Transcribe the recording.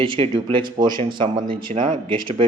BHK duplex పోర్షన్కి సంబంధించిన guest.